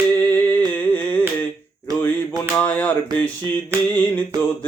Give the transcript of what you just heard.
রইব না আর বেশি দিন তোদের।